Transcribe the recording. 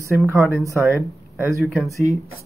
SIM card inside, as you can see,